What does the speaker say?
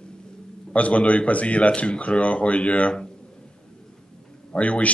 Azt gondoljuk az életünkről, hogy a jó